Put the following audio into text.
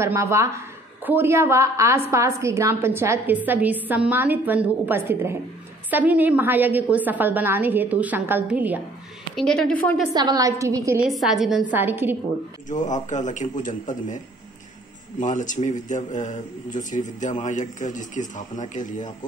वर्मा व खोरिया व आसपास की ग्राम पंचायत के सभी सम्मानित बंधु उपस्थित रहे। सभी ने महायज्ञ को सफल बनाने हेतु संकल्प भी लिया। इंडिया 24x7 live TV के लिए साजिद अंसारी की रिपोर्ट। जो आपका लखीमपुर जनपद में महालक्ष्मी विद्या जो श्री विद्या महायज्ञ जिसकी स्थापना के लिए आपको।